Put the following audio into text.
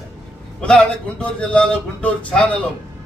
ఉదాహరణకు గుంటూరు జిల్లాలో గుంటూరు ఛానల్ ఉంది.